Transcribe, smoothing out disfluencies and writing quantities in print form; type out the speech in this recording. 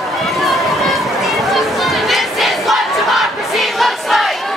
This is what democracy looks like.